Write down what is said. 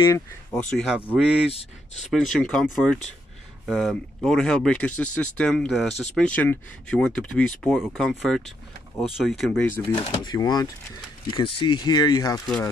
Also, you have raised suspension comfort, auto hill brake assist system, the suspension if you want it to be sport or comfort. Also, you can raise the vehicle if you want. You can see here you have